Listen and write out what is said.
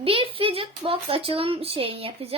Bir fidget box açılım şeyi yapacağız.